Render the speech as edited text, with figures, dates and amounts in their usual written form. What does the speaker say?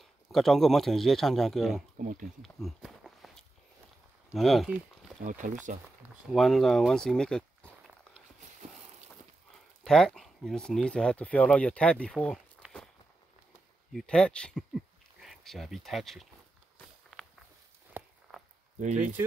Koj tso nkauj mountain ze tshaj ntag kws. Once you make a tag, you just need to have to fill out your tag before you touch. Should be touched. Three, two.